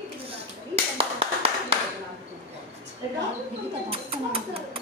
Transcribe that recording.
ফেলে তো যাচ্ছে না আমাকে।